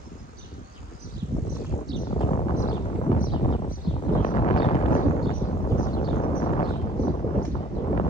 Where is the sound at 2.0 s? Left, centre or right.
Left.